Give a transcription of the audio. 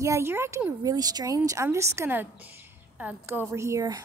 Yeah, you're acting really strange. I'm just gonna go over here.